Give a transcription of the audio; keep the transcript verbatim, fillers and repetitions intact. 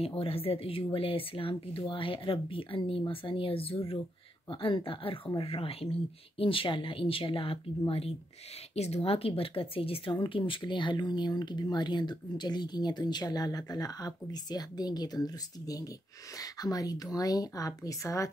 और हज़रत अय्यूब अलैहिस्सलाम की दुआ है, रब्बी अन्नी मसनी ज़ुर्र व अंता अरहमुर राहिमीन। इंशाअल्लाह इंशाअल्लाह आपकी बीमारी इस दुआ की बरकत से जिस तरह उनकी मुश्किलें हल हुई हैं, उनकी बीमारियां चली गई हैं, तो इंशाअल्लाह अल्लाह ताला आपको भी सेहत देंगे, तंदुरुस्ती देंगे। हमारी दुआएं आपके साथ।